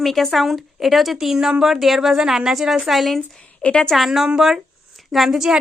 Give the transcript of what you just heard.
Make a sound, এটা হচ্ছে 3 নম্বর। There was an unnatural silence, এটা 4 নম্বর। গান্ধীজি had